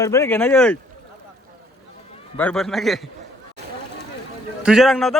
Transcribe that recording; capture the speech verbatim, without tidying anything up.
बरोबर घे ना गे. बरोबर ना घे. तुझ्या रांग नव्हता.